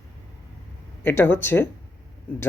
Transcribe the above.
এটা হচ্ছে।